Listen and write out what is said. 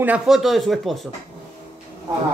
Una foto de su esposo.